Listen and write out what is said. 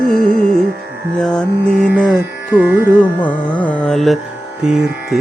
ഞാൻ നിനക്കൊരു മാല തീർത്ത്.